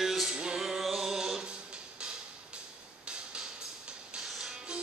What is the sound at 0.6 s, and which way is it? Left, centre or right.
Music, centre.